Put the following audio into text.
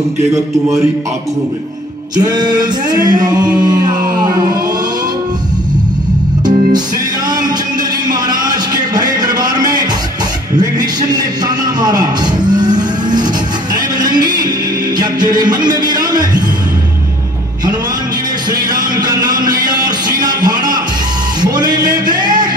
चमकेगा तुम्हारी आंखों में। जय श्री राम। श्री रामचंद्र जी महाराज के भरे दरबार में विभीषण ने ताना मारा, ऐ बजरंगी, क्या तेरे मन में भी राम है? हनुमान जी ने श्री राम का नाम लिया और सीना फाड़ा, बोले ले देख।